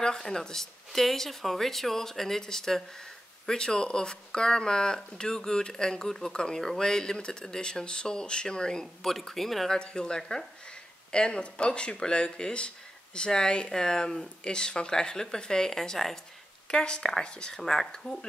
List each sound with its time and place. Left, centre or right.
0.0 s speech: centre
9.1 s speech: centre
9.8 s speech: centre